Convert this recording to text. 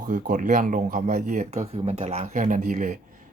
คือกดเลื่อนลงคำว่า yes ก็คือมันจะล้างเครื่องทันทีเลย